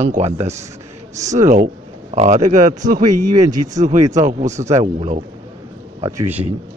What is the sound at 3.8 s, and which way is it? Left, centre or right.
Speech, right.